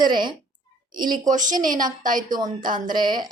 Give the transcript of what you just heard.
ಇಲ್ಲಿ ಕ್ವಶನ್ ಏನಾಗ್ತಾ ಇತ್ತು ಅಂತ ಅಂದರೆ,